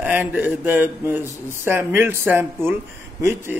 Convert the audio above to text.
And the milled sample which